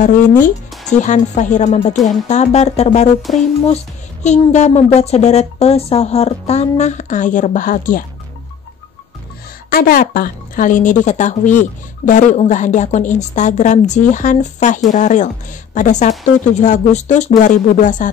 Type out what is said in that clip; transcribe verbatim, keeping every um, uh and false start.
Baru ini, Jihan Fahira membagikan kabar terbaru Primus hingga membuat sederet pesohor tanah air bahagia. Ada apa? Hal ini diketahui dari unggahan di akun Instagram Jihan Fahira Real pada Sabtu tujuh Agustus dua ribu dua puluh satu.